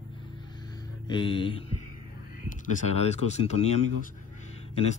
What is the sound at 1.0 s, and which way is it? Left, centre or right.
Speech, centre.